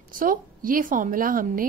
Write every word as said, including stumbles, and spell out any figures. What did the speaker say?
सो, ये फॉर्मूला हमने।